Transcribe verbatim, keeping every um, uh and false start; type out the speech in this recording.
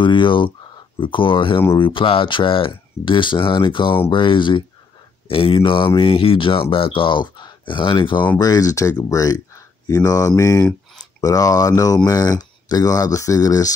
Studio, record him a reply track, dissing Honeykomb Brazy, and you know what I mean, he jumped back off, and Honeykomb Brazy take a break, you know what I mean? But all I know, man, they gonna have to figure this